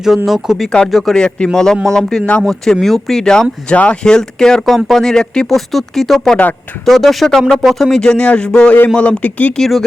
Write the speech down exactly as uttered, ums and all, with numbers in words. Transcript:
জন্য খুবই কার্যকরী একটি মলম। মলমটির নাম হচ্ছে মিউপ্রিডাম, যা হেলথ কেয়ার কোম্পানির একটি প্রস্তুতকৃত প্রোডাক্ট। তো দর্শক, আমরা প্রথমেই জেনে আসবো এই মলমটি কি কি রোগের।